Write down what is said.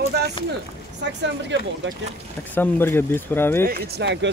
Savdosimi 81 ga bordi, aka. 81 ga без пробег. Ichdan.